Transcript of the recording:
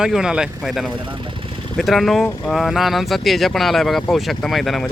घेऊन आलाय मैदानामध्ये. मित्रांनो, नानांचा तेजा पण आलाय बघा, पाहू शकता मैदानामध्ये.